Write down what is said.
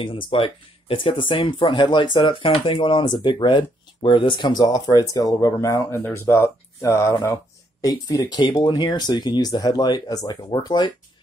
On this bike. It's got the same front headlight setup kind of thing going on as a BigRed, where this comes off, right? It's got a little rubber mount, and there's about, I don't know, 8 feet of cable in here, so you can use the headlight as like a work light.